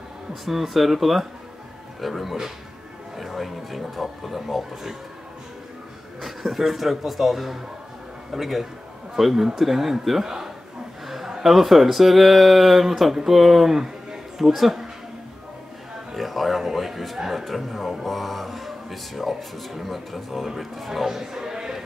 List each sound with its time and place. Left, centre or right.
0.3 s speech: centre
6.2 s speech: centre
10.2 s a man's voice: centre
11.1 s a sound: centre
11.4 s speech: centre
16.1 s a sound: centre
17.2 s speech: centre